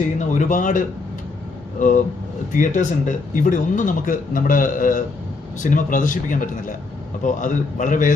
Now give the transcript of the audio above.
ചെയ്യുന്ന ഒരുപാട് തിയേറ്റേഴ്സ് ഉണ്ട്. ഇവിടെ ഒന്നും നമുക്ക് നമ്മുടെ സിനിമ പ്രദർശിപ്പിക്കാൻ പറ്റുന്നില്ല. അപ്പോൾ അത് വളരെ.